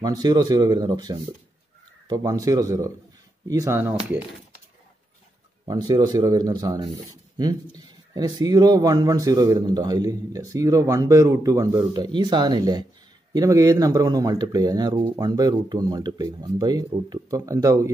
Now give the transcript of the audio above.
100 വരുന്നൊരു ഓപ്ഷൻ ഉണ്ട്. അപ്പോൾ 100 ഈ സാധനം ഓക്കെ ആയി. 100 വരുന്നൊരു സാധനമുണ്ട്. ഇനി 0110 വരുന്നുണ്ടോ അതിൽ? ഇല്ല. 0 1 by root 2 1 by root ഈ സാധനം ഇല്ലേ, ഇത് നമുക്ക് ഏത് നമ്പർ കൊണ്ട് മൾട്ടിപ്ലൈ ചെയ്യാം? ഞാൻ 1 ബൈ റൂട്ട് 2 കൊണ്ട് മൾട്ടിപ്ലൈ ചെയ്യും. 1 ബൈ റൂട്ട് 2. ഇപ്പം എന്താവും?